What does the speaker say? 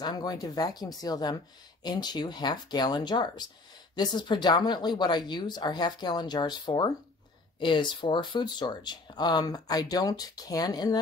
I'm going to vacuum seal them into half-gallon jars. This is predominantly what I use our half-gallon jars for, is for food storage. I don't can in them.